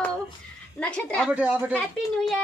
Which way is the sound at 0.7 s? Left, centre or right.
Centre.